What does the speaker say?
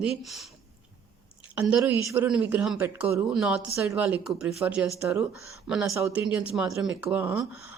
అందరూ ఈశ్వరుని విగ్రహం పెట్టుకోరు. నార్త్ సైడ్ వాళ్ళు ఎక్కువ ప్రిఫర్ చేస్తారు. మన సౌత్ ఇండియన్స్ మాత్రం ఎక్కువ.